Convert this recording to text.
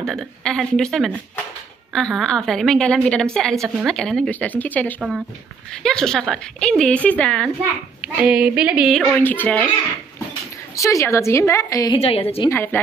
Hardadır? Ə hərfini göstər mənə. Aha, afərin. Mən qələm verərəm sizə, əli çatmayanlar qələmlə göstərsin. Keç əyləş balam. Yaxşı uşaqlar, indi sizdən belə bir oyun keçirək. Söz yazacağım və heca yazacağım hərflər.